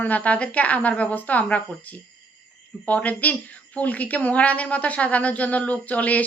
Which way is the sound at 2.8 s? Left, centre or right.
Left.